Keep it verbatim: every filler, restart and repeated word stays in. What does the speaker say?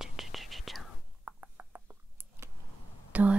Ciao, ciao, ciao, ciao.